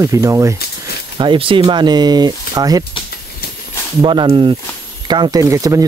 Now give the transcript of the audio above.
ພີ່ນ້ອງເອີຍ FC ມານີ້ ເຮັດບ່ອນອັນກາງເຕັນກໍຈະແມ່ນຢູ່